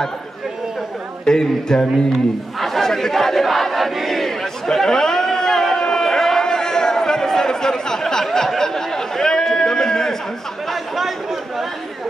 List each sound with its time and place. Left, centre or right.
1.2 s speech: centre
2.1 s battle cry: centre
10.7 s chatter: centre